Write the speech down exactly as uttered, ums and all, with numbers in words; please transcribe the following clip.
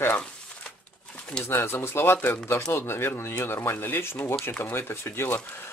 Не знаю, замысловатая, должно, наверное, на нее нормально лечь. Ну, в общем-то, мы это все дело.